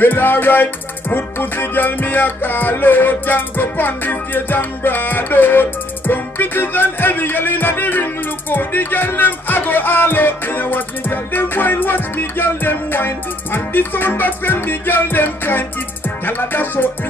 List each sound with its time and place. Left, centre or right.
0.0 s music: left